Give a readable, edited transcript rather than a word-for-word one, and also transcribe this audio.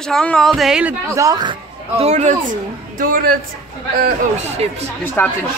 Ze hangen al de hele dag door het, oh, chips. Er staat een